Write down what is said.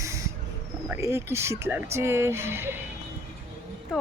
আমার এই কি শীত লাগছে। তো।